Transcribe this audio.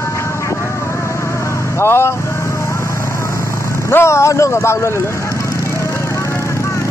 No, no, ngă ƀang luôn luôn.